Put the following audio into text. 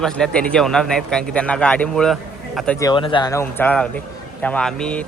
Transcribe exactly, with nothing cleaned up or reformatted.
बसल्यात, त्यांनी जेवणार नाहीत, कारण की त्यांना गाडीमुळं आता जेवण जाणार नाही, उमचाळा लागले. त्यामुळे आम्ही.